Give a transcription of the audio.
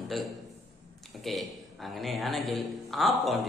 Okay, അങ്ങനെയാണെങ്കിൽ ആ point.